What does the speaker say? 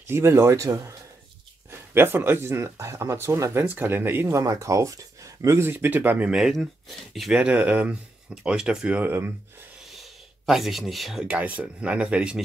Liebe Leute, wer von euch diesen Amazon Adventskalender irgendwann mal kauft, möge sich bitte bei mir melden. Ich werde euch dafür, weiß ich nicht, geißeln. Nein, das werde ich nicht.